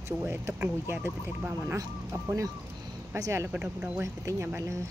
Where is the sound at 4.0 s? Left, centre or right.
Right.